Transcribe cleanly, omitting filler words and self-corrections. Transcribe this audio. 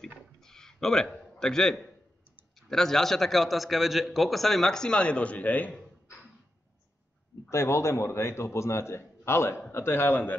Dobre, takže teraz ďalšia taká otázka, veď, že koľko sa vie maximálne dožiť, hej? To je Voldemort, hej, toho poznáte. Ale, a to je Highlander.